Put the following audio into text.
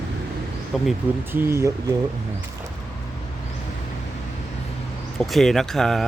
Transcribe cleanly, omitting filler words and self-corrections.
ต้องมีพื้นที่เยอะๆนะ โอเคนะคะ